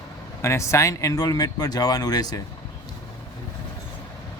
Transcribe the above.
અને sign enrolment પર જવાનું રહેશે.